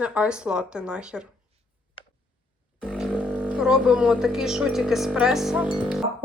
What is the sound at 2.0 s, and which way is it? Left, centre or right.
Tick, centre.